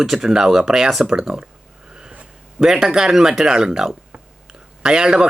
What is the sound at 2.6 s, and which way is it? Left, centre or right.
Speech, centre.